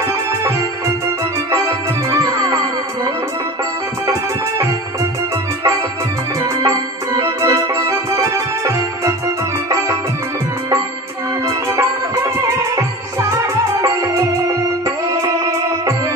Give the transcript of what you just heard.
আর।